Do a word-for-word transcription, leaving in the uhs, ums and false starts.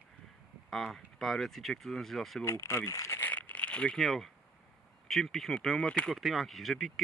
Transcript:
A pár věciček, co jsem si za sebou navíc. Abych měl čím píchnout pneumatiku, a k nějaký hřebíky.